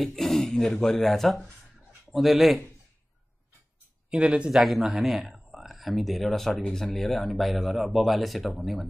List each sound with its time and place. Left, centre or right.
0.0 s speech: centre
1.8 s a sound: centre
4.1 s speech: centre
4.6 s speech: centre